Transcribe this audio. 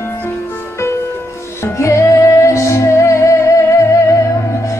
גשם.